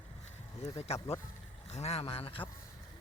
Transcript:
เดี๋ยวจะไปกลับรถข้างหน้ามานะครับ